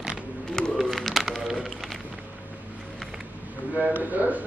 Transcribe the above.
Du coup, vous voulez la.